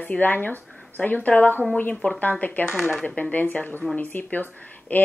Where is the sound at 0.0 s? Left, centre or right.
Left.